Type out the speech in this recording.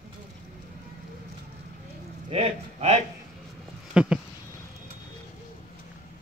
ए।